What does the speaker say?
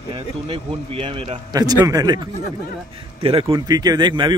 तूने खून पिया है मेरा। अच्छा, मैंने तेरा खून पी के देख, मैं भी।